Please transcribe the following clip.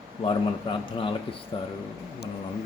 వారు మన ప్రార్థన ఆలకిస్తారు. మనల్ని.